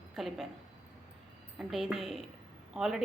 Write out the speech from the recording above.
కలిపాను. అంటే ఇది ఆల్రెడీ.